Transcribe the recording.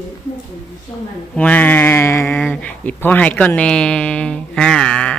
Ua, ib phob hais koj ne. Ha.